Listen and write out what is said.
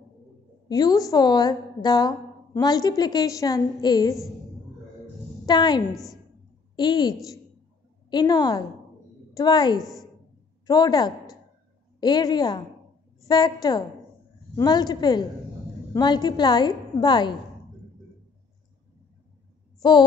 Use for the multiplication is times, each, in all, twice, product, area, factor, multiple, multiplied by. 4.